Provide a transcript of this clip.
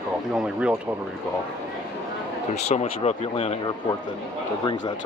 The only real total recall. There's so much about the Atlanta airport that brings that to